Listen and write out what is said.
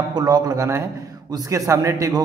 आपको लॉक लगाना है, उसके सामने टिक।